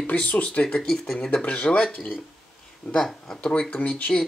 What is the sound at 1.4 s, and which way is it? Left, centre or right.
Speech, left.